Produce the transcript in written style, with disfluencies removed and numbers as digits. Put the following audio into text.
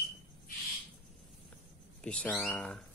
Bisa.